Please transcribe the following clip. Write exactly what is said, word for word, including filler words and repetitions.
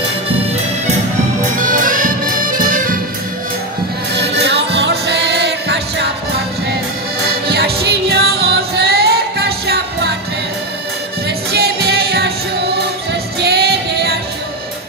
Jasinio orze, Kasia płacze, Jasinio orze, Kasia płacze, przez ciebie, Jasiu, przez ciebie, Jasiu.